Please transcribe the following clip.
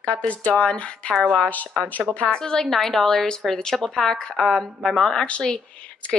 Got this Dawn Powerwash triple pack. This was like $9 for the triple pack. My mom actually, it's crazy.